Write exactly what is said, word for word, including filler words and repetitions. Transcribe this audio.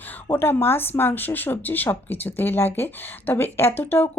ওটা মাছ, মাংস, সবজি সব কিছুতেই লাগে, তবে এতটাও।